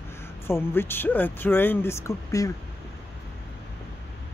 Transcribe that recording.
From which train this could be.